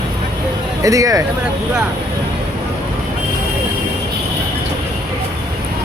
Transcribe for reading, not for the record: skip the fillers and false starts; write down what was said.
এদিকে।